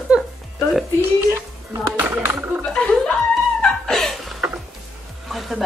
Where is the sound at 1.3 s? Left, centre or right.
Right.